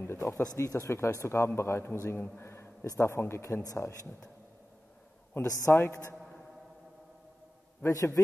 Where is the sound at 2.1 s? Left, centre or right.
Left.